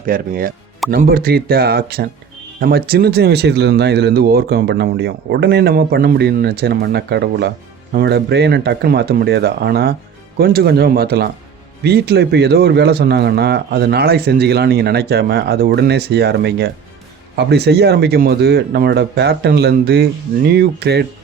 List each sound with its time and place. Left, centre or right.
0.0 s speech: right